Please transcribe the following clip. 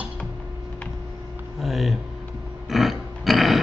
Aí.